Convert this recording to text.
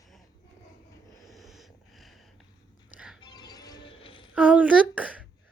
Aldık.